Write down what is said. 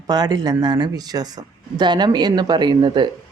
പാടില്ലെന്നാണ് വിശ്വാസം. ധനം എന്ന് പറയുന്നത്.